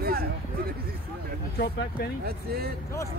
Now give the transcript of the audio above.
Drop back, Benny. That's it.